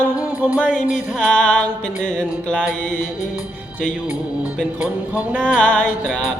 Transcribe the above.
งผมไม่มีทางเป็นอื่นไกล จะอยู่เป็นคนของนายตราบ